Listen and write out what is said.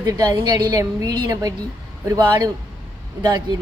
അതിന്റെ അടിയിൽ MVDനെ പറ്റി ഒരുപാട് ഇതാക്കി.